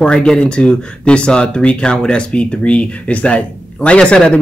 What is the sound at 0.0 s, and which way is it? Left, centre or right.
Speech, centre.